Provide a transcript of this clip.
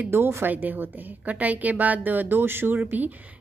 दो फायदे होते हैं। कटाई के बाद दो शूर भी।